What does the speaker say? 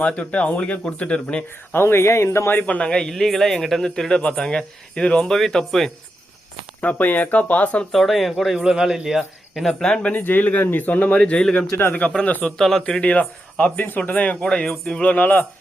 மாற்றி விட்டு அவங்களுக்கே கொடுத்துட்டு இருப்பேனே. அவங்க ஏன் இந்த மாதிரி பண்ணாங்க? இல்லீகலாக என்கிட்ட இருந்து திருட பார்த்தாங்க. இது ரொம்பவே தப்பு. அப்போ என் அக்கா பாசத்தோட என் கூட இவ்வளோ நாள் இல்லையா? என்ன பிளான் பண்ணி ஜெயிலுக்கு நீ சொன்ன மாதிரி ஜெயிலுக்கு அனுப்பிச்சிட்டு அதுக்கப்புறம் இந்த சொத்தெல்லாம் திருடிடலாம் அப்படின்னு சொல்லிட்டு தான் என் கூட இவ்வளோ நாளாக.